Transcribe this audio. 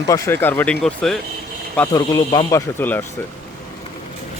পাশে কার্পেটিং করছে, পাথরগুলো বাম পাশে চলে আসছে।